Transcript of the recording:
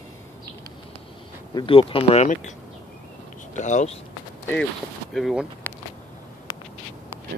We do a panoramic. The house. Hey, what's up, everyone?